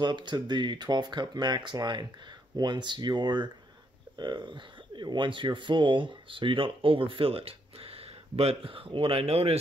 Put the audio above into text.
Up to the 12 cup max line once you're full, so you don't overfill it. But what I noticed